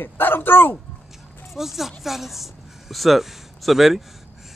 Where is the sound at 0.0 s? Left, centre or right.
Left.